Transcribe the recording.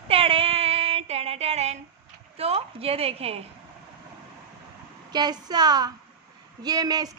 टेढ़े टेढ़े टेढ़े। तो ये देखें कैसा ये मैं।